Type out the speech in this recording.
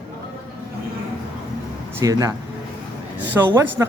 So yun na. So once na